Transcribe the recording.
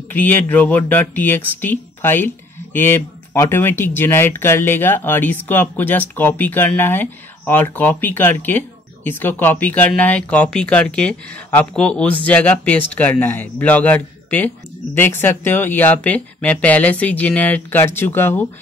Create robot.txt file, ये automatic generate कर लेगा। और इसको आपको जस्ट कॉपी करना है और कॉपी करके इसको कॉपी करना है, कॉपी करके आपको उस जगह पेस्ट करना है ब्लॉगर पे। देख सकते हो यहाँ पे मैं पहले से ही जनरेट कर चुका हूँ।